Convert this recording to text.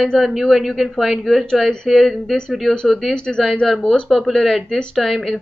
Are new and you can find your choice here in this video. So these designs are most popular at this time in